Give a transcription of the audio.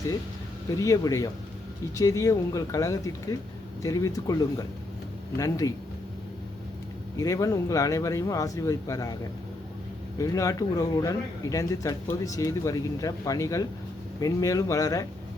பெரிய விடயம். இச்செய்தியை உங்கள் கழகத்திற்கு தெரிவித்துக் கொள்ளுங்கள். நன்றி. இறைவன் உங்கள் அனைவரையும் ஆசீர்வதிப்பாராக. வெளிநாட்டு உறவுகளுடன் இணைந்து தற்போது செய்து வருகின்ற பணிகள் மென்மேலும் வளர.